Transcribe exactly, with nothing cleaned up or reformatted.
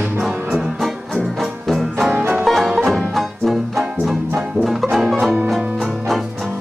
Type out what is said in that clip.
(no speech)